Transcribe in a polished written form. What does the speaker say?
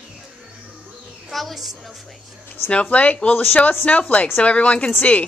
Probably Snowflake. Snowflake? Well, show us Snowflake so everyone can see.